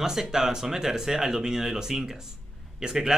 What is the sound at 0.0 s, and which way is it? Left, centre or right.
Speech, centre.